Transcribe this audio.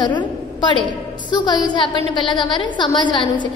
જરૂર પડે. શું કહ્યું છે આપણને, પહેલાં તમારે સમજવાનું છે.